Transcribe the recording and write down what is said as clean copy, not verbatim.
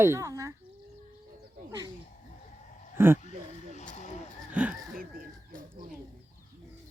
น้องนะ